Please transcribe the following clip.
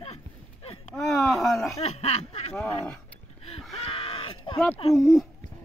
Ala. Rapungu.